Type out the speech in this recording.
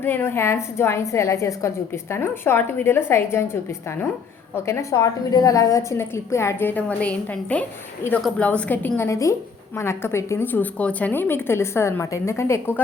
నేను hands joints ఎలా చేసుకోవాలో చూపిస్తాను. షార్ట్ వీడియోలో సైడ్ జాయింట్ చూపిస్తాను, ఓకేనా? షార్ట్ వీడియోలో అలాగా చిన్న క్లిప్ యాడ్ చేయడం వల్ల ఏంటంటే ఇది ఒక బ్లౌజ్ కటింగ్ అనేది మన అక్క పెట్టింది చూసుకోవచ్చు అని మీకు తెలుస్తుంది అనమాట. ఎందుకంటే ఎక్కువగా.